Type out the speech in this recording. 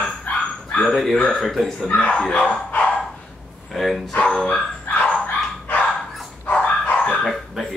The other area affected is the neck here, and the back.